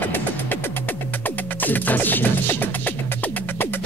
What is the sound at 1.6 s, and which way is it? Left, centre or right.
Music, left.